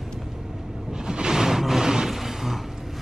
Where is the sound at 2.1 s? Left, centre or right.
Centre.